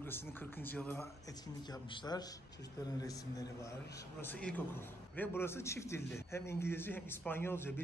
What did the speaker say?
Kongresinin 40. yılına etkinlik yapmışlar. Çocukların resimleri var. Burası ilkokul. Ve burası çift dilli. Hem İngilizce hem İspanyolca.